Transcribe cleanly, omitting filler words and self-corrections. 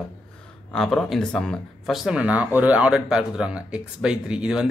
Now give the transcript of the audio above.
அப்புறம் இந்த சம்மு first sum என்னன்னா ஒரு ஆர்டர்ட் பேர் கொடுத்துருவாங்க x/3. இது வந்து.